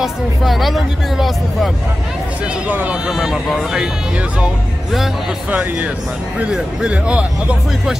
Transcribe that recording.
Arsenal fan. How long you been an Arsenal fan? Since as long as I can remember, bro. 8 years old. Yeah? A good 30 years, man. Brilliant, brilliant. All right, I've got three questions.